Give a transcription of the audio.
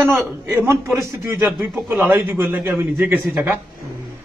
এমন পরিস্থিতি হয়ে যায় দুই পক্ষ লড়াই দিব লাগে, আমি নিজে গেছি জায়গা।